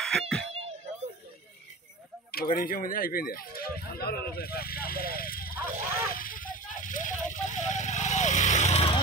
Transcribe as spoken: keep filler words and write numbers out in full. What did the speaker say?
ఒక నిమిషం ఉంది, అయిపోయింది.